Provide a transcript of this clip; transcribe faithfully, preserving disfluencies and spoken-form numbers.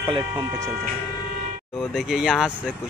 Platform पर चलते हैं। तो देखिए यहाँ से कुछ।